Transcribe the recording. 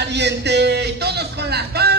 Valiente y todos con las palmas.